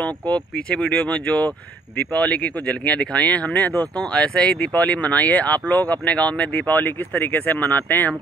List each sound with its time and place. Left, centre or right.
0.0 s speech: centre